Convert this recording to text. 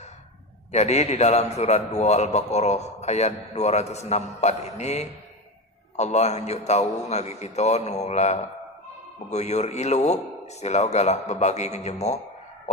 Jadi di dalam surat 2 Al-Baqarah ayat 264 ini, Allah njuk tahu ngagi kito nu lah beguyur iluk, istilah galak bebagi ngen jemo.